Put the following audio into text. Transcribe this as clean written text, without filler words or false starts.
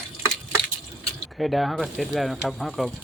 ไข่ดาวเราก็เสร็จแล้วนะครับเราก็